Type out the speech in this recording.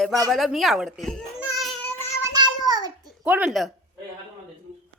बाबाला मी आवडते. कोण म्हणलं?